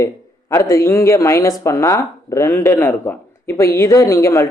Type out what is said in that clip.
அடுத்து இங்கே மைனஸ் பண்ணால் 2ன்னு இருக்கும். இப்போ இதை நீங்கள்